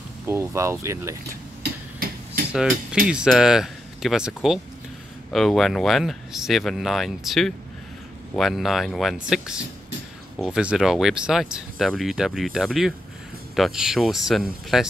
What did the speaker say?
Ball valve inlet. So please give us a call, 011 792 1916, or visit our website www.shawsonplastics.co.za.